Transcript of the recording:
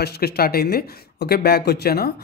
ఫస్ట్కి స్టార్ట్ అయింది. Okay, back వచ్చాను.